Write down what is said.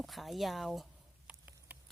ขายาว